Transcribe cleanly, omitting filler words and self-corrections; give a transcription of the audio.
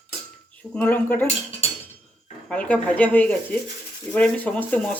শুকনো লঙ্কাটা হালকা ভাজা হয়ে গেছে। এবার আমি সমস্ত।